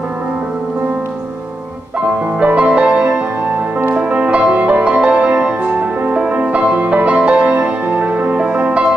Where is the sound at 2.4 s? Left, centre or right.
Right.